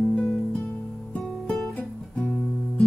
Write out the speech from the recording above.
(no speech)